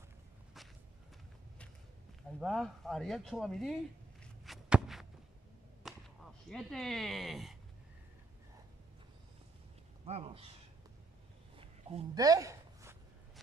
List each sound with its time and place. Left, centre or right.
2.4 s speech: centre
4.2 s walk: centre
5.9 s whip: centre
6.5 s speech: centre
10.0 s speech: right
11.5 s a sound: centre